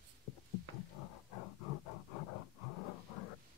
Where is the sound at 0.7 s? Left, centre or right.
Left.